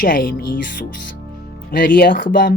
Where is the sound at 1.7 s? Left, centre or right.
Left.